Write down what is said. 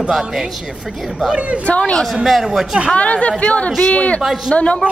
About that shit. Forget about it. Tony, doesn't matter what you how does it feel to be the number